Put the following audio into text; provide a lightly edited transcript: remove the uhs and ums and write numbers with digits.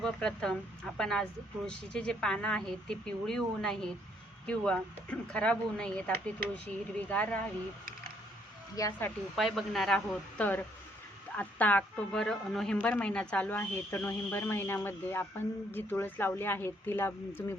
सर्वप्रथम आपण आज तुळशीचे जे पानं आहेत ते पिवळी होऊ नयेत किंवा खराब होऊ नयेत, आपली तुळशी हिरवीगार राहावी यासाठी उपाय बघणार आहोत. तर आत्ता ऑक्टोबर नोव्हेंबर महिना चालू आहे, तर नोव्हेंबर महिन्यामध्ये आपण जी तुळस लावली आहे तिला तुम्ही.